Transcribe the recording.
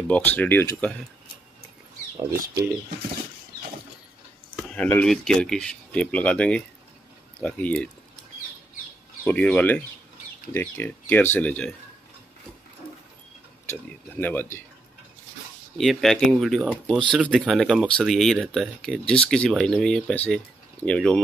Box ready हो चुका है। अब इस पर handle with care की टेप लगा देंगे ताकि ये कुरियर वाले देख के केयर से ले जाए। चलिए, धन्यवाद जी। ये पैकिंग वीडियो आपको सिर्फ दिखाने का मकसद यही रहता है कि जिस किसी भाई ने भी ये पैसे या जो।